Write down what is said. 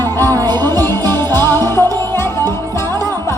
อายบ่มีใจสองเขามีงานของสาวลาว